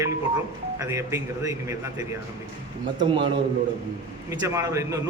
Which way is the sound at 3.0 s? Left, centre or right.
Centre.